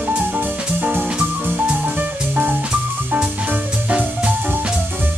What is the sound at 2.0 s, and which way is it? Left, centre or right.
Music, right.